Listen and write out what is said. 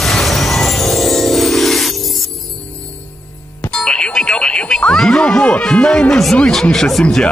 В нього найнезвичніша сім'я.